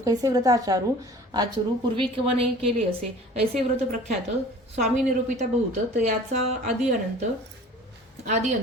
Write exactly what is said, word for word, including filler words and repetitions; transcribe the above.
कैसे व्रत आचारू आचरू पूर्वी कोणे केले असे, ऐसे व्रत प्रख्यात स्वामी निरूपिता बहुत, तयाचा आदी अनंत आदी.